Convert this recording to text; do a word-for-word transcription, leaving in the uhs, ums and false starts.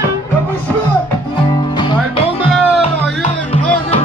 Yapıştır. Kaybolma. Hayır.